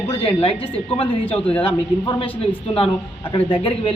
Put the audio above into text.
కూడా చేయండి. లైక్ చేస్తే ఎక్కువ మంది రీచ్ అవుతుంది కదా. మీకు ఇన్ఫర్మేషన్ ఇస్తున్నాను. అక్కడ దగ్గరికి వెళ్ళి.